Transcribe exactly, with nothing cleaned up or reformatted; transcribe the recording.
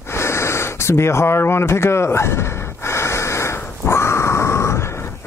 This will be a hard one to pick up.